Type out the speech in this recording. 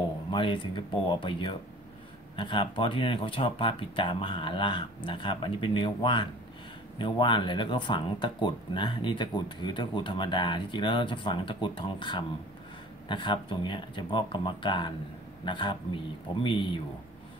มาเลสิงคโปร์เอาไปเยอะ นะครับ เพราะที่นั่นเขาชอบพระปิดตามหาลาภนะครับ อันนี้เป็นเนื้อว่าน เนื้อว่านเลยแล้วก็ฝังตะกรุดนะนี่ตะกรุดถือตะกรุดธรรมดาที่จริงแล้วจะฝังตะกรุดทองคำ นะครับ ตรงนี้เฉพาะกรรมการนะครับ ผมมีอยู่